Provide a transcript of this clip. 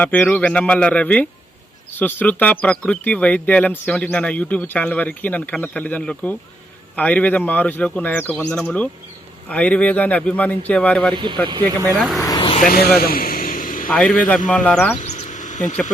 నా పేరు వెన్నమల్ల రవి. సుశ్రుత ప్రకృతి వైద్యాలయం 79 యూట్యూబ్ ఛానల్ వారికి, నన్ను కన్న తల్లిదండ్రులకు, ఆయుర్వేద మహర్షులకు నా యొక్క వందనములు. ఆయుర్వేదాన్ని అభిమానించే వారి వారికి ప్రత్యేకమైన ధన్యవాదములు. ఆయుర్వేద అభిమానులారా, నేను చెప్ప.